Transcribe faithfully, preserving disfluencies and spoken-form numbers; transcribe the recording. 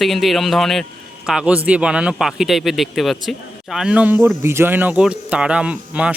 কিন্তু এরম ধরনের কাগজ দিয়ে বানানো পাখি টাইপের দেখতে পাচ্ছি। চার নম্বর বিজয়নগর তারা মা।